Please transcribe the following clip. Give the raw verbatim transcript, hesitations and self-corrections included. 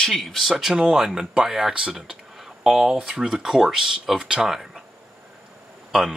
Achieve such an alignment by accident all through the course of time.